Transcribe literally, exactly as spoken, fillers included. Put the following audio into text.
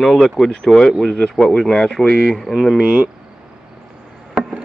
No liquids to it, it was just what was naturally in the meat.